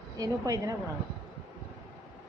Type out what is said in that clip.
ایہنوں بھجدے نا بناؤنا۔